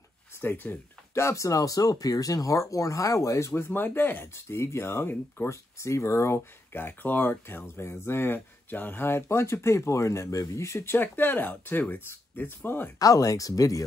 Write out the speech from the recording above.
Stay tuned. Dobson also appears in Heartworn Highways with my dad, Steve Young, and of course, Steve Earle, Guy Clark, Townes Van Zandt, John Hiatt. A bunch of people are in that movie. You should check that out too. It's fun. I'll link some videos.